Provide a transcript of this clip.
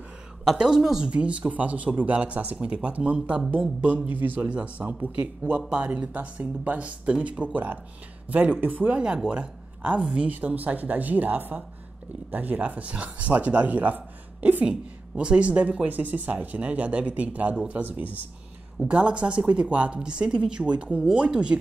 Até os meus vídeos que eu faço sobre o Galaxy A54, mano, tá bombando de visualização, porque o aparelho tá sendo bastante procurado. Velho, eu fui olhar agora à vista no site da Girafa, site da Girafa, enfim, vocês devem conhecer esse site, né? Já devem ter entrado outras vezes. O Galaxy A54 de 128 com 8 GB.